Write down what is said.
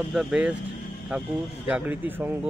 The best Thakur Jagriti Sangha.